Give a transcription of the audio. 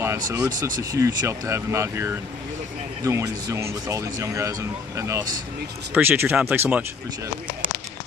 So it's such a huge help to have him out here and doing what he's doing with all these young guys and us. Appreciate your time. Thanks so much. Appreciate it.